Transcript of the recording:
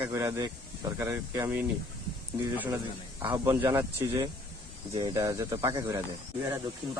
করে দেখ। সরকারকে আমি নির্দেশনা আহ্বান জানাচ্ছি যে এটা যাতে পাকা করে দেয়। দক্ষিণ।